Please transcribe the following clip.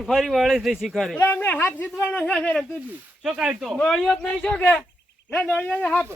ફરી વળે છે શિકારી. એટલે અમને હાથ જીતવાનો છે રમતુજી. શું કાઢતો? નળિયો જ નહીં છો કે? ના, નળિયાને હાપ.